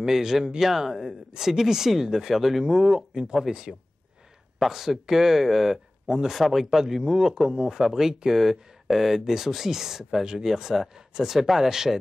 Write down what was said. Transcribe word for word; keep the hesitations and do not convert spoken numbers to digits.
Mais j'aime bien... C'est difficile de faire de l'humour une profession, parce que euh, on ne fabrique pas de l'humour comme on fabrique euh, euh, des saucisses. Enfin, je veux dire, ça ne se fait pas à la chaîne.